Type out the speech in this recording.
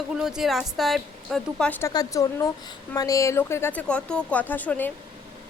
গুলো যে রাস্তায় 2-5 টাকার জন্য মানে লোকের কাছে কত কথা শোনে।